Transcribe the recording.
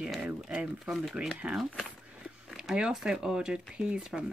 From the greenhouse. I also ordered peas from